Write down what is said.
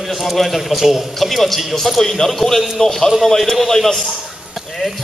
皆様ご覧いただきましょう。上町よさこい鳴子連の春の舞でございます。